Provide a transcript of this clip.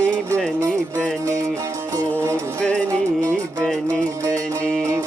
Beni, beni, sor beni, beni, beni.